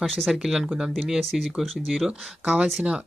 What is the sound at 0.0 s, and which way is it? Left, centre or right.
Speech, centre.